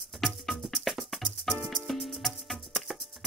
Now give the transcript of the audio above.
(no speech)